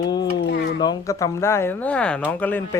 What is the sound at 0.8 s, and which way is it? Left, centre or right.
Speech, centre.